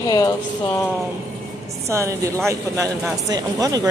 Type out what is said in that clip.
Have some Sunny Delight for 99 cents. I'm going to grab.